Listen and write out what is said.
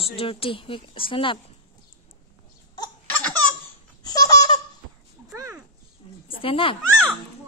Dirty. Stand up. Stand up.